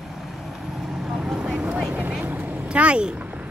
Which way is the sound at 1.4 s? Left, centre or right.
Centre.